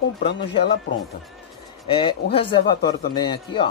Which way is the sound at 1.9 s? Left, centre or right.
Centre.